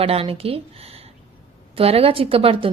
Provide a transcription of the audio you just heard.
త్వరగా చిక్కబడుతుంది.